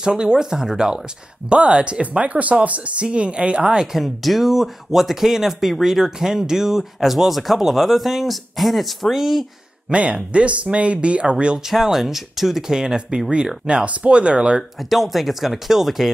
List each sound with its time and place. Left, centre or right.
0.0 s speech: right
1.8 s speech: right
3.1 s speech: right
3.6 s speech: right
3.9 s speech: centre
9.8 s speech: right
11.7 s speech: centre
12.7 s speech: right
13.8 s speech: right
14.9 s speech: centre